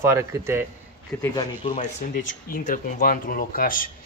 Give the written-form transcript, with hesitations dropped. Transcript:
Afară câte garnituri mai sunt, deci intră cumva într-un locaș.